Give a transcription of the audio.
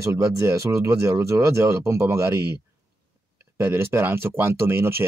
Sul 2-0, sullo 2-0, lo 0-0, dopo un po' magari perde le speranze, o quantomeno.